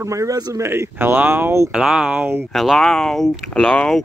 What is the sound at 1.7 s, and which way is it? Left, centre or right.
Speech, centre.